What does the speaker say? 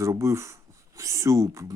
Зробив всю.